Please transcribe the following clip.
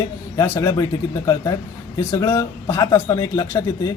या सगळ्या बैठकीतनं कळतायत. हे सगळं पाहत असताना एक लक्षात येते.